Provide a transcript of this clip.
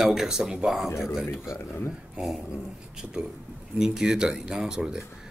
お客さんもバーンってやったりとか。みたいなね。うん。ちょっと人気出たらいいな、それで。